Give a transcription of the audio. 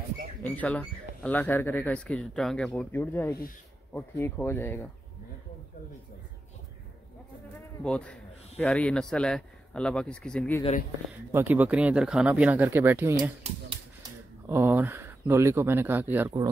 इंशाल्लाह अल्लाह खैर करेगा, इसकी जो टांग है वो जुड़ जाएगी और ठीक हो जाएगा। बहुत प्यारी ये नस्ल है, अल्लाह पाक इसकी ज़िंदगी करे। बाकी बकरियां इधर खाना पीना करके बैठी हुई हैं और डोली को मैंने कहा कि यार घोड़ों।